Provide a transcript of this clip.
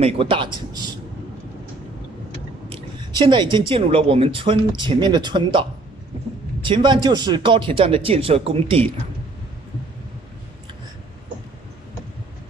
美国大城市。现在已经进入了我们村前面的村道，前方就是高铁站的建设工地了。